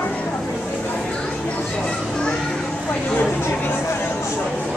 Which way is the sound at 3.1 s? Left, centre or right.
Left.